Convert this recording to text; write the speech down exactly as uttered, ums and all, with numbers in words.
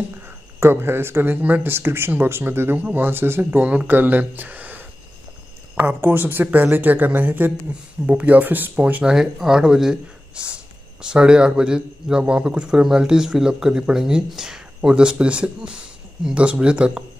कब है। इसका लिंक मैं डिस्क्रिप्शन बॉक्स में दे दूंगा, वहां से इसे डाउनलोड कर लें। आपको सबसे पहले क्या करना है कि बोपी ऑफिस पहुंचना है आठ बजे, साढ़े आठ बजे, जब वहाँ पे कुछ formalities fill up करनी पड़ेंगी और दस बजे से दस बजे तक।